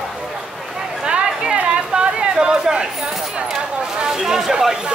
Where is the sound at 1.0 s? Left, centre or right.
Right.